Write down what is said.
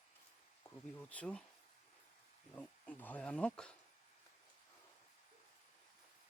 খুবই উঁচু এবং ভয়ানক।